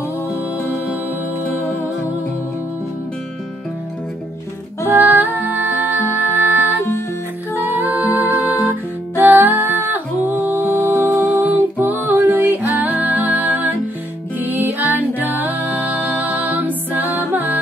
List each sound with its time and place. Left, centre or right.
4.8 s music: right
5.9 s music: left
7.7 s music: right